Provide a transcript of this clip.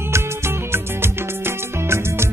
(no speech)